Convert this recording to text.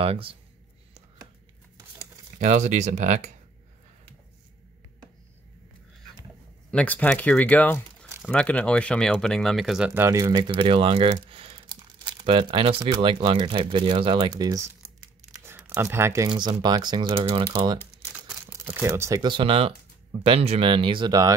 Dogs. Yeah, that was a decent pack. Next pack, here we go. I'm not going to always show me opening them because that would even make the video longer. But I know some people like longer type videos. I like these unpackings, unboxings, whatever you want to call it. Okay, let's take this one out. Benjamin, he's a dog.